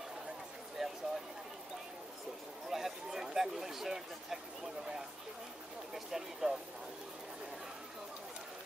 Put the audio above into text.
The outside. Will I have you move back, please, sir, and then take your point around. Get the best out of your dog.